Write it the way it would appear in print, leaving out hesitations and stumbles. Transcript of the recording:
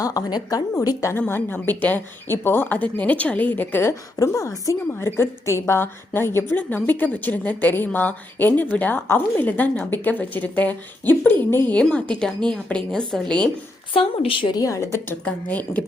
அவனை கண்மூடித்தனமாக நம்பிட்டேன். இப்போ அதை நினைச்சாலே எனக்கு ரொம்ப அசிங்கமாக இருக்கு தீபா. நான் எவ்வளோ நம்பிக்கை வச்சிருந்தேன் தெரியுமா? என்னை விட அவன் மேலே தான் நம்பிக்கை வச்சிருந்தேன். இப்படி என்னை ஏமாத்திட்டானே அப்படின்னு சொல்லி சாமுண்டீஸ்வரி அழுதுட்டு இருக்காங்க. இங்கே.